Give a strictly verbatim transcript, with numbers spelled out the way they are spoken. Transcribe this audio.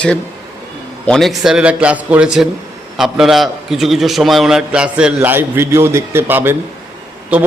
অনেক স্যারেরা ক্লাস করেছেন, আপনারা কিছু কিছু সময় ওনার ক্লাসের লাইভ ভিডিও দেখতে পাবেন। তো।